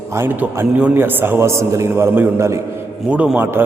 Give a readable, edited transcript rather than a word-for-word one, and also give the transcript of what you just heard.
ఆయనతో అన్యోన్య సహవాసం కలిగిన వారమై ఉండాలి. మూడో మాట.